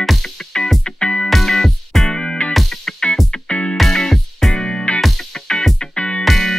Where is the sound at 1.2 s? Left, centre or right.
Centre.